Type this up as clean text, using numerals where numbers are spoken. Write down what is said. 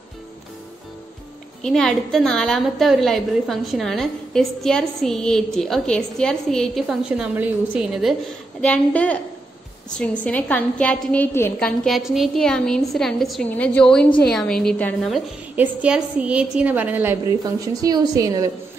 ഇനി അടുത്ത നാലാമത്തെ ഒരു ലൈബ്രറി ഫംഗ്ഷൻ ആണ് strcat. Okay, strcat function നമ്മൾ യൂസ് ചെയ്യുന്നത് രണ്ട് സ്ട്രിങ്സിനെ കൺകാറ്റിനേറ്റ് ചെയ്യാൻ. കൺകാറ്റിനേറ്റ് ചെയ്യാൻ മീൻസ് രണ്ട് സ്ട്രിങ്ങിനെ ജോയിൻ ചെയ്യാൻ വേണ്ടിയിട്ടാണ് നമ്മൾ strcat എന്ന് പറയുന്ന library functions use ചെയ്യുന്നത്.